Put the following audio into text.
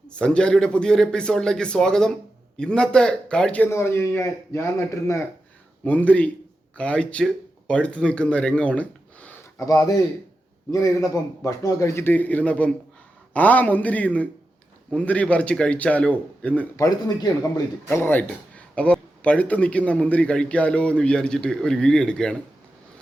സഞ്ചാരിയുടെ പുതിയൊരു എപ്പിസോഡിലേക്ക് സ്വാഗതം. ഇന്നത്തെ കാഴ്ച എന്ന് പറഞ്ഞു കഴിഞ്ഞാൽ ഞാൻ നട്ടിരുന്ന മുന്തിരി കായ്ച്ച് പഴുത്ത് നിൽക്കുന്ന രംഗമാണ്. അപ്പോൾ അത് ഇങ്ങനെ ഇരുന്നപ്പം ഭക്ഷണമൊക്കെ കഴിച്ചിട്ട് ഇരുന്നപ്പം ആ മുന്തിരിയിൽ നിന്ന് മുന്തിരി പറിച്ച് കഴിച്ചാലോ എന്ന്, പഴുത്ത് നിൽക്കുകയാണ് കംപ്ലീറ്റ് കളറായിട്ട്. അപ്പോൾ പഴുത്ത് നിൽക്കുന്ന മുന്തിരി കഴിക്കാലോ എന്ന് വിചാരിച്ചിട്ട് ഒരു വീഡിയോ എടുക്കുകയാണ്.